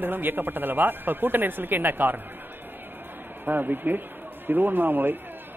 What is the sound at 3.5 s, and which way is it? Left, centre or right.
Speech, right.